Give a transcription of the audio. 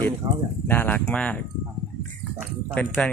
น่ารักมาก เพื่อนๆ